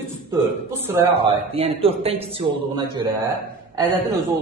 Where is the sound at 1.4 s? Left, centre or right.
Centre.